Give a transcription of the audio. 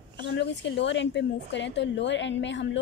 अब हम लोग इसके लोअर एंड पे मूव करें तो लोअर एंड में हम लोग।